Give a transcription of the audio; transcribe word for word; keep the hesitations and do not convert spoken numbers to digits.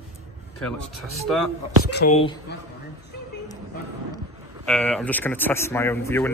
Okay, let's test that. That's cool. Uh, I'm just gonna test my own viewing.